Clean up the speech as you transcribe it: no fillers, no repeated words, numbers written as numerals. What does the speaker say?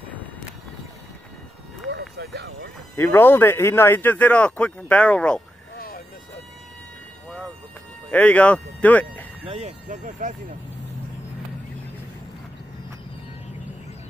You were upside down, weren't you? He rolled it. He just did a quick barrel roll. Oh, I missed that. There you go. Do it. Not yet. Not going fast enough.